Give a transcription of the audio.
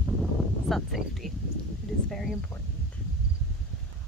Sun safety. It is very important.